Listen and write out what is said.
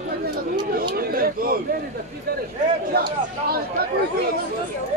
Rekao meni da ti dereš. Ali kako je?